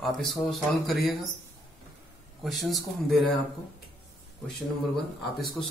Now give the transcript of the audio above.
आप इसको सॉल्व करिएगा। क्वेश्चंस को हम दे रहे हैं आपको। क्वेश्चन नंबर 1 आप इसको।